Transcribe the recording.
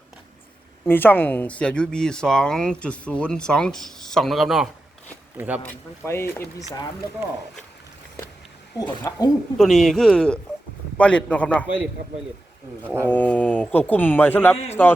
มีช่องเสียบ USB 2.0 2 2นะครับเนาะนี่ครับ ทั้งไฟ MP3 แล้วก็ ผู้กับทัก ตัวนี้คือ wireless เนาะครับเนาะ Wireless ครับ wireless โอ้ควบคุมไว้สำหรับต่อ